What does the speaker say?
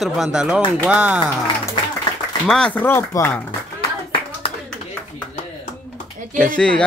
Otro pantalón, guau. Más ropa. Que sí.